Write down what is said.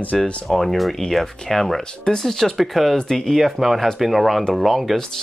Lenses on your EF cameras. This is just because the EF mount has been around the longest,